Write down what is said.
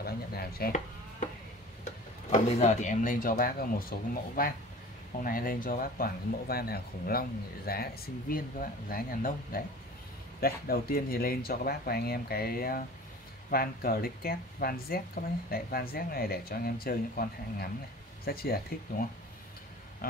Bác nhận hàng cho em. Còn bây giờ thì em lên cho bác một số cái mẫu van. Hôm nay lên cho bác toàn cái mẫu van hàng khủng long, giá lại sinh viên các bạn, giá nhà nông đấy. Đây, đầu tiên thì lên cho các bác và anh em cái van cricket, van Z các bác nhé. Đấy, van Z này để cho anh em chơi những con hàng ngắm này, rất chi là thích đúng không?